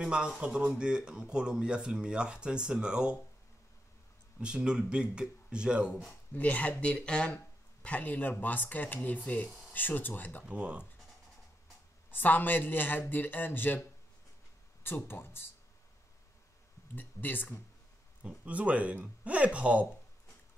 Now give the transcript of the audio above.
ما نقدروا نقولوا 100% حتى نسمعوا شنو البيج جاوب. لحد الآن بحال الا ال basket اللي فيه shoot وحده. صامد لحد الآن جاب 2 points disque. زوين، hip hop.